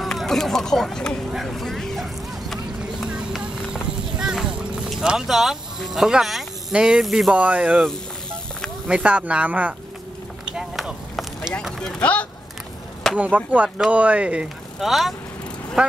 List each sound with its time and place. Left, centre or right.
0.0 s speech: centre
3.3 s clip-clop: centre
7.3 s speech: centre
8.8 s speech: centre
10.5 s a sound: centre
12.0 s speech: centre
13.1 s speech: centre
14.8 s speech: centre